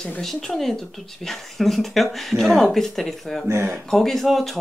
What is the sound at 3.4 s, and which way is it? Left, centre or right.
Speech, right.